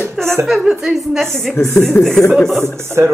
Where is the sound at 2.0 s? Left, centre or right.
Left.